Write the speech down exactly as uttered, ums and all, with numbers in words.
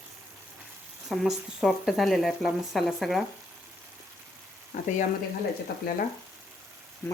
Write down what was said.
असा मस्त सॉफ्ट झालेला आहे आपला मसाला सगळा. आता यामध्ये घालायचे आपल्याला.